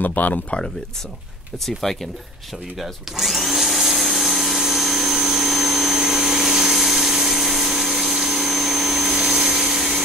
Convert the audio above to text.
The bottom part of it. So let's see if I can show you guys what's going on.